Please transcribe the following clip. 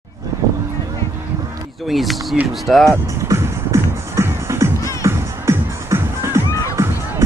He's doing his usual start.